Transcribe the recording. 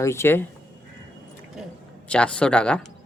হয়েছে 400 টাকা।